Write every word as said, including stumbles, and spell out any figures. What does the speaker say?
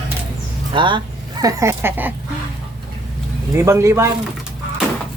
Ha? Libang-libang.